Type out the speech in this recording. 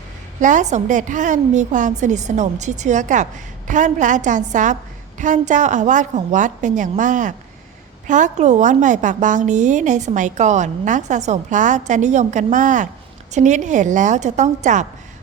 และสมเด็จท่านมีความสนิทสนมชิดเชื้อกับท่านพระอาจารย์ทรัพย์ ท่านเจ้าอาวาสของวัดเป็นอย่างมาก พระกลุ่วัดใหม่ปากบางนี้ในสมัยก่อนนักสะสมพระจะนิยมกันมาก ชนิดเห็นแล้วจะต้องจับ